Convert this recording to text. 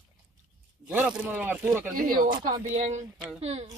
Yo era primo de don Arturo aquel día. Y vos también.